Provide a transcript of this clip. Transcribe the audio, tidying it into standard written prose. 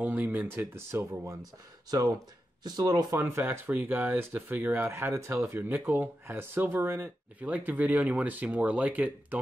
Only minted the silver ones. So just a little fun facts for you guys to figure out how to tell if your nickel has silver in it. If you liked the video and you want to see more like it, don't